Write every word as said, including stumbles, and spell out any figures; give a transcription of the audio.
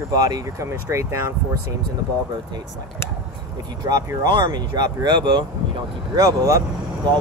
Your body, you're coming straight down four seams and the ball rotates like that. If you drop your arm and you drop your elbow, you don't keep your elbow up, the ball